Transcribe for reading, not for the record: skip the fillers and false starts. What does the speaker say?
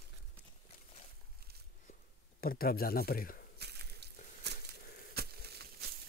ऊपर तरफ जाना पड़ेगा।